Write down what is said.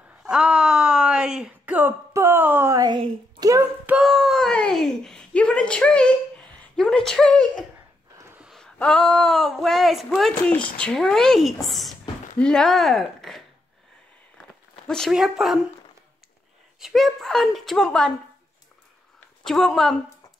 Oh, good boy. Good boy. You want a treat? You want a treat? Oh, where's Woody's treats? Look. What should we have one? Should we have one? Do you want one? Do you want one?